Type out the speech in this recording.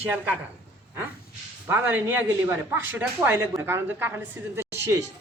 শিয়াল কাঁঠাল, হ্যাঁ, বাজারে নিয়ে গেলে এবারে 500 টাকা কোয়াই লাগবে না, কারণ যে কাঁঠালের সিজন তো শেষ।